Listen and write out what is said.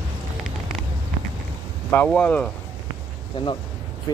Bawal cannot.